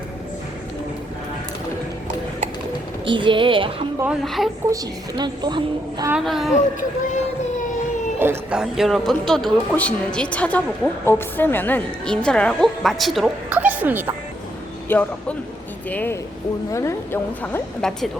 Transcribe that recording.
이제 한번 할 곳이 있으면 또 한 다른 일단 여러분 또 놀 곳이 있는지 찾아보고 없으면은 인사를 하고 마치도록 하겠습니다. 여러분, 이제 오늘 영상을 마치도록.